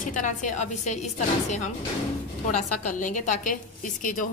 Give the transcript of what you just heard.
अच्छी तरह से अब इसे इस तरह से हम थोड़ा सा कर लेंगे ताकि इसकी जो।